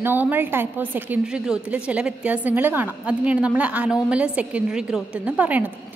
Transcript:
Normal type of secondary ഗ്രോത്തിൽ ചില വ്യത്യാസങ്ങൾ കാണാം. അതിനെയാണ് നമ്മൾ anomalous secondary growth എന്ന് പറയുന്നത്.